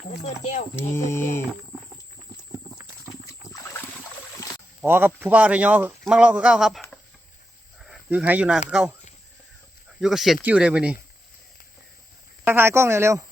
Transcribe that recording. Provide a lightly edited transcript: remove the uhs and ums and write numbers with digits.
นี่ อ๋อ กับผู้บ่าวไทยยอมักเลาะคือเก่าครับ อยู่ไฮ่อยู่นาคือเก่า อยู่กับเซียนจิ้วได้มื้อนี้ ทักทายกล้องเร็วๆ